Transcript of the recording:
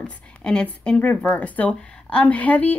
And it's in reverse. So I'm heavy.